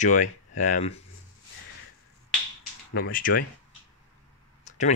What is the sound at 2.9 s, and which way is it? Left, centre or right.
Speech, left.